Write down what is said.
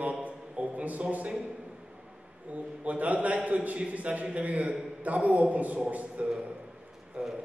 About open sourcing. What I'd like to achieve is actually having a double open sourced.